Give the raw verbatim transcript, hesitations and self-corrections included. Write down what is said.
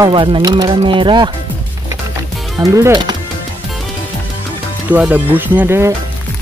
Warnanya merah-merah. Ambil, Dek. Itu ada busnya, Dek.